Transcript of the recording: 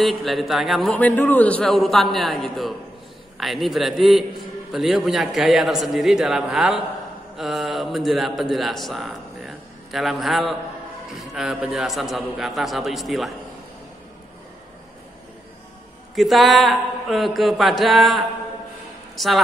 Dari diterangkan mukmin dulu sesuai urutannya gitu. Nah, ini berarti beliau punya gaya tersendiri dalam hal penjelasan ya. Dalam hal penjelasan satu kata, satu istilah. Kita kepada salah